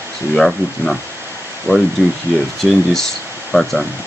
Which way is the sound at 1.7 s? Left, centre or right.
Left.